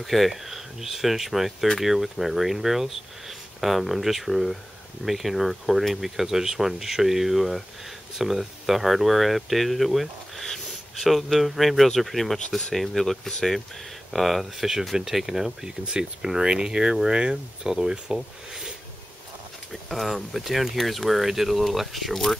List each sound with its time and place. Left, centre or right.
0.0 s speech: centre
15.8 s speech: centre
19.7 s speech: centre